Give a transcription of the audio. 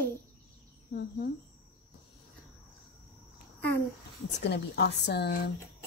It's gonna be awesome.